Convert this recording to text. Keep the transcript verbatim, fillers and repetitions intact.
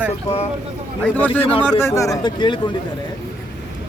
ಸ್ವಲ್ಪ ಐದು ವರ್ಷದಿಂದ ಮಾಡ್ತಾ ಇದ್ದಾರೆ. ಅಂತ ಕೇಳಿಕೊಂಡಿದ್ದಾರೆ.